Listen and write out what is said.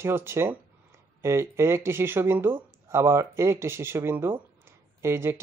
হচ্ছে এই একটি শীর্ষবিন্দু, আবার এই একটি শীর্ষবিন্দু, এই যে একটি।